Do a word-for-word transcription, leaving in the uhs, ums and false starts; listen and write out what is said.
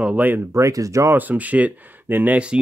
Lay and break his jaw or some shit. Then next thing